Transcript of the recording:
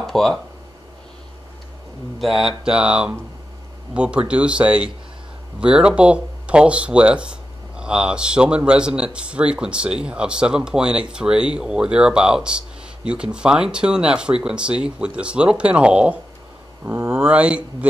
Output that will produce a veritable pulse width Schumann resonant frequency of 7.83 or thereabouts. You can fine tune that frequency with this little pinhole right